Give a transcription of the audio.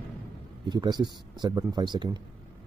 If you press this set button 5 seconds,